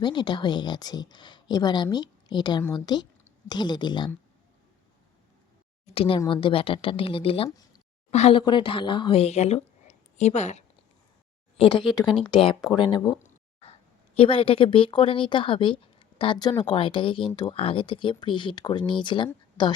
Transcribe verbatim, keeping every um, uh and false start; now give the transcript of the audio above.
এটা হয়ে গেছে। এবার আমি এটার মধ্যে ঢেলে দিলাম, টিনের মধ্যে ব্যাটারটা ঢেলে দিলাম। ভালো করে ঢালা হয়ে গেল। এবার এটাকে একটুখানি ড্যাব করে নেব। এবার এটাকে বেক করে নিতে হবে। তার জন্য কড়াইটাকে কিন্তু আগে থেকে প্রিহিট করে নিয়েছিলাম দশ।